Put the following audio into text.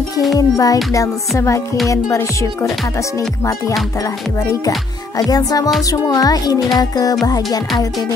Semakin baik dan semakin bersyukur atas nikmat yang telah diberikan. Oke sahabat semua, inilah kebahagiaan Ayu Ting.